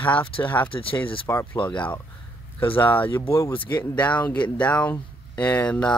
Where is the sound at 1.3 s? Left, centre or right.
Centre.